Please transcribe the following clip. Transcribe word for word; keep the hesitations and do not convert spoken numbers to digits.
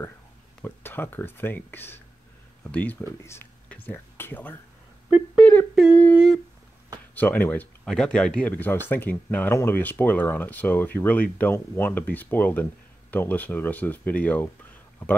What Tucker thinks of these movies, 'cause they're killer. Beep, beep, beep. So anyways, I got the idea because I was thinking, now I don't want to be a spoiler on it, so if you really don't want to be spoiled, then don't listen to the rest of this video. But